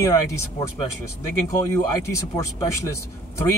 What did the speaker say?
IT support specialist. They can call you IT support specialist 3.